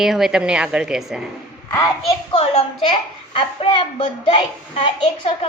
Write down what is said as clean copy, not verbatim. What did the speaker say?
એ હવે તમને આગળ કહેશે. આ એક કોલમ છે. આપણે આ બધા આ એક સરખા.